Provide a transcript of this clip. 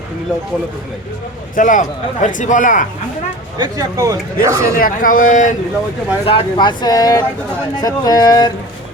चला फरशी बोला. 151. 151, 60, 65, 70.